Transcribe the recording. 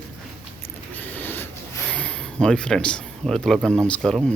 Hi friends, రైతులకు నమస్కారం.